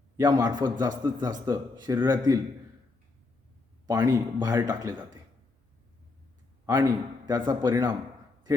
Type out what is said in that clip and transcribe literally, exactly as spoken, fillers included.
यामार्फत जास्तीत जास्त शरीरातील पाणी बाहेर टाकले जाते आणि त्याचा परिणाम थेट.